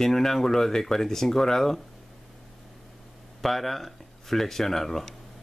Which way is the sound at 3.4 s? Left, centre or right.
Centre.